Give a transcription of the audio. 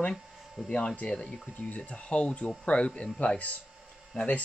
With the idea that you could use it to hold your probe in place. Now this